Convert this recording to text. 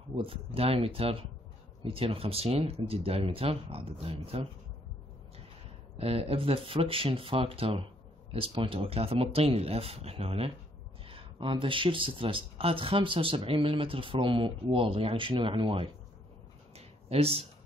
With diameter 250، عندي ال diameter، هذا ال diameter. If the friction factor is 0.03، مطيني ال F هنا، and the shear stress at 75 mm from wall، يعني شنو؟ يعني y is.